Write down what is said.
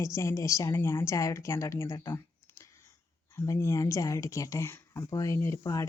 അതിന്റെ ശേഷമാണ് ഞാൻ ചായ കുടിക്കാൻ തുടങ്ങിയത് കേട്ടോ. അപ്പം ഞാൻ ചായ കുടിക്കട്ടെ. അപ്പോൾ അതിനൊരുപാട്.